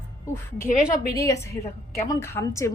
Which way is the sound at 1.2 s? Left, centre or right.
Centre.